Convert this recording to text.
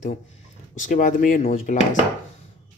हो। उसके बाद में ये नोज प्लास।